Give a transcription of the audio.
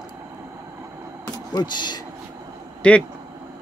Take.